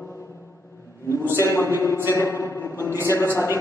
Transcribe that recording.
Usen kunti seno sadi.